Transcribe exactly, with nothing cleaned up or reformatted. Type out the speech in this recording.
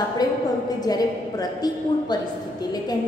આપણે એવું કહ્યું કે જ્યારે પ્રતિકૂળ પરિસ્થિતિ, એટલે કે.